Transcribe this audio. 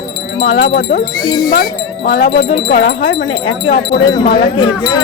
মালা বদল, তিনবার মালা বদল করা হয়, মানে একে অপরের মালাকে।